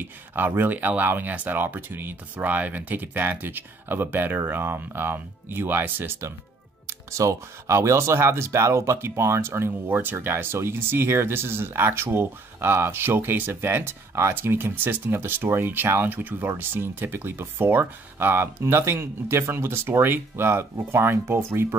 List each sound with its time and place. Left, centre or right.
0.0 s speech: right
6.9 s speech: right